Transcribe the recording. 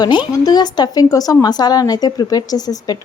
ముందుగా స్టఫింగ్ కోసం మసాలాను అయితే ప్రిపేర్ చేసేసి.